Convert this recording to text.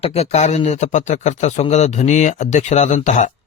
ಕಾರ್ಯನಿರತ ಪತ್ರಕರ್ತರ ಸಂಘದ ಧ್ವನಿ ಅಧ್ಯಕ್ಷರಾದಂತಹ.